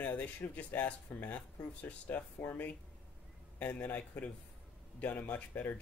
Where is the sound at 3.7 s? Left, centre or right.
Left.